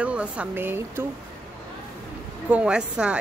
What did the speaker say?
Lançamento com essa.